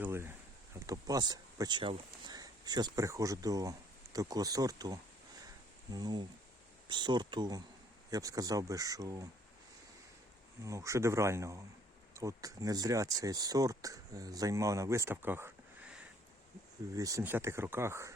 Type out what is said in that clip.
Топаз почав. Зараз переходжу до такого сорту. Ну, сорту, я б сказав би, що, ну, шедеврального. От не зря цей сорт займав на виставках в 80-х роках.